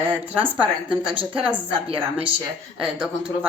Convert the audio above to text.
transparentnym, także teraz zabieramy się do konturowania.